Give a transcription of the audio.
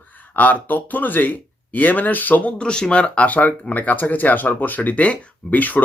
আর তথ্য অনুযায়ী ইয়েমেনের সমুদ্র সীমার আসার মানে কাছাকাছি আসার পর সেটিতে বিস্ফোরণ।